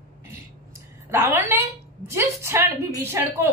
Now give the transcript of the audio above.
रावण ने जिस क्षण विभीषण को